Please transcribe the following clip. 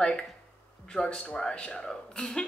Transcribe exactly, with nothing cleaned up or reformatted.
Like drugstore eyeshadow.